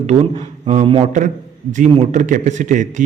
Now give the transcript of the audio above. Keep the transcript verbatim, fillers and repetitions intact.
दोन मोटर जी motor capacity आहे ती.